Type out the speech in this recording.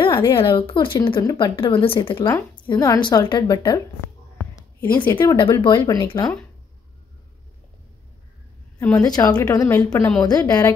அதே அளவுக்கு ஒரு சின்ன துண்டு பட்டர் வந்து சேர்த்துக்கலாம். இது வந்து அன்சால்டட் பட்டர். இதையும் சேர்த்து நம்ம டபுள் பாயில் பண்ணிக்கலாம். நம்ம வந்து சாக்லேட்டை வந்து மெல்ட் பண்ணும் போது.